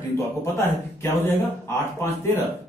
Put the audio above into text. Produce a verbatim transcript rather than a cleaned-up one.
तो आपको पता है क्या हो जाएगा, आठ पांच तेरह।